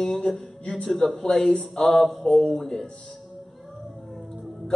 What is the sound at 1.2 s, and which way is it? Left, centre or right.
Speech, left.